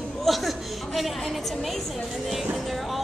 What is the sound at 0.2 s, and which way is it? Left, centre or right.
A woman's voice, centre.